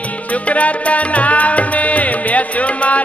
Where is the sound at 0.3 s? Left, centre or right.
Left.